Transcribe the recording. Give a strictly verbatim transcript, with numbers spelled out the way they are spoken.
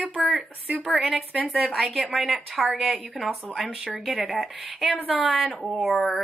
Super, super inexpensive. I get mine at Target. You can also, I'm sure, get it at Amazon or